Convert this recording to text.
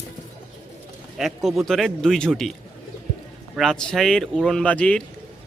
এক কবুতরের দুই ঝুঁটি। রাজশাহীর উড়নবাজির।